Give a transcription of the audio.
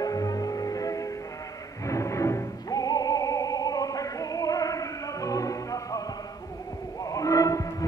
Giuro che quella donna sarà tua.